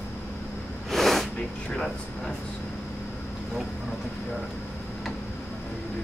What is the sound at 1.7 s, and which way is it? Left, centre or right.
Speech, centre.